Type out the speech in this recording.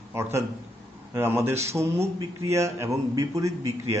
অর্থাৎ আমাদের সম্মুখ বিক্রিয়া এবং বিপরীত বিক্রিয়া।